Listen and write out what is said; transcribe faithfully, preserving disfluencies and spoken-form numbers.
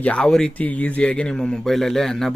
ಯಾವ ರೀತಿ ಈಸಿಯಾಗಿ ನಿಮ್ಮ ಮೊಬೈಲಲ್ಲೇ ಅನ್ನ.